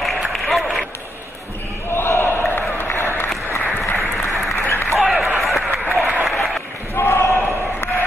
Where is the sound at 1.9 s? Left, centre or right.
Left.